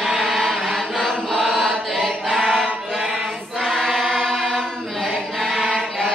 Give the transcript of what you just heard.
Anumoditabbaṃ, sāminā